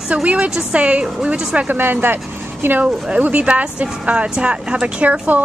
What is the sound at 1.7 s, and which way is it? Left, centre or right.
Speech, right.